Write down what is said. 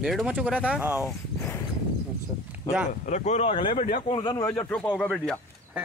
बेड़ू में चुग रहा था? हाँ। अच्छा। जा। अरे कोई रख ले बढ़िया, कौन सा नु है जट्टो पाओगा बढ़िया।